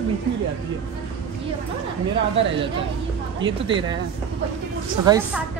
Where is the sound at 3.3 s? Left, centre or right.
Centre.